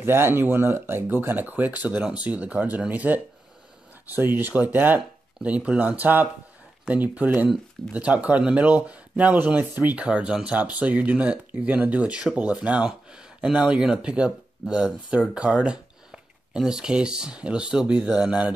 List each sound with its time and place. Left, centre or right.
0.0 s speech: right; by 18.5 s centre